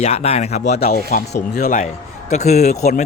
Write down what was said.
ยะได้นะครับ ว่าจะเอาความสูงที่เท่าไหร่ ก็คือคนไม่